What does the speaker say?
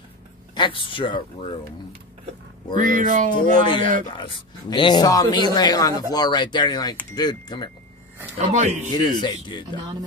Extra room where there's Read all about 40 of us. And he saw me laying on the floor right there, and he's like, dude, come here. How about you He didn't say dude, though.